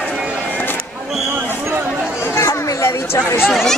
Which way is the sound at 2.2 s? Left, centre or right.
Left.